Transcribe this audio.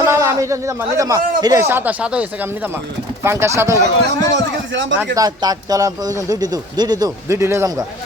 না না, আমি এটা নিতাম না, নিতাম না। এটা সাদা সাদা হয়েছে, আমি নিতাম না। পাঙ্কা সাদা হয়ে গেল। তাক তাক চলা, দুইটি দু, দুইটি দু, দুইটি লে যাম গা।